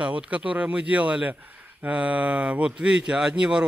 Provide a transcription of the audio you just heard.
Вот которые мы делали, вот видите, одни ворота.